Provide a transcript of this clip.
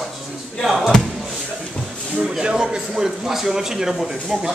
У тебя локоть смотрит вниз, и он вообще не работает. Локоть.